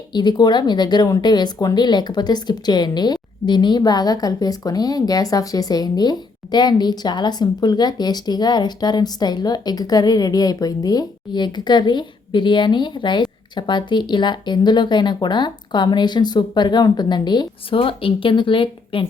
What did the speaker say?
ఇది కూడా మీ దగ్గర ఉంటే వేసుకోండి, లేకపోతే స్కిప్ చేయండి. దీన్ని బాగా కలిపేసుకొని గ్యాస్ ఆఫ్ చేసేయండి. అంతే అండి, చాలా సింపుల్గా టేస్టీగా రెస్టారెంట్ స్టైల్లో egg curry ready అయిపోయింది. ఈ egg curry biryani, rice, chapati ఇలా ఎందులోకైనా కూడా కాంబినేషన్ సూపర్గా ఉంటుందండి. సో ఇంకెందుకు లేట్,